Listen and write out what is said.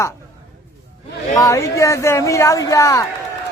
ပါပြီးပြန်ဆယ်မိထားပြီဗျ။